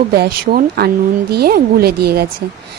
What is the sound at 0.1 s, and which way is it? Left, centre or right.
A woman's voice, right.